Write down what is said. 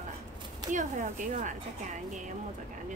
呢個佢有幾個顏色揀嘅，咁我就揀咗。